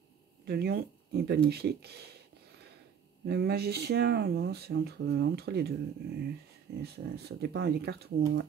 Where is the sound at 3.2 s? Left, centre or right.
Right.